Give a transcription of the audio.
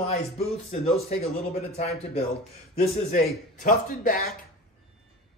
Booths, and those take a little bit of time to build. This is a tufted back.